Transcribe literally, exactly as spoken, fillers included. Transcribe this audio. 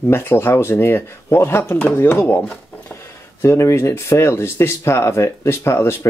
metal housing here. What happened to the other one, the only reason it failed is this part of it, this part of the spring.